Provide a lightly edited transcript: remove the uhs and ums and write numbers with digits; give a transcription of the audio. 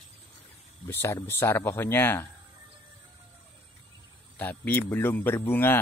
Besar-besar pohonnya, tapi belum berbunga.